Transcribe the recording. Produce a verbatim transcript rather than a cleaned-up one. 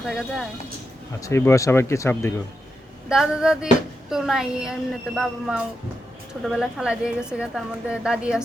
থাকা যায়? আচ্ছা, এই বয়স আবার কে চাপ দিল? দাদা দাদি তো নাই, এমনিতে বাবা মাও ছোটবেলায় ফালাই দিয়ে গেছে গা, তার মধ্যে দাদি আছে।